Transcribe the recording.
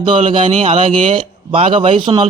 పెద్దవాళ్ళు కానీ అలాగే బాగా వయసు ఉన్న వాళ్ళు.